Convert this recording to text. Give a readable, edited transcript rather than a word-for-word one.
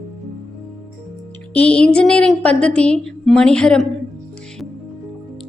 ఈ ఇంజనీరింగ్ పద్ధతి మణిహరం.